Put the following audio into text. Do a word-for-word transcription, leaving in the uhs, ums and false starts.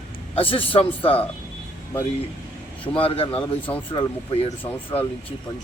Assist సంస్థ మరి సుమారుగా నలభై సంవత్సరాలు, ముప్పై ఏడు సంవత్సరాల నుంచి పని.